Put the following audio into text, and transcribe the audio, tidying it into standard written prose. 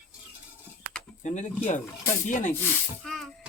নিলে কি হবে? তার বিয়ে নাকি? হ্যাঁ।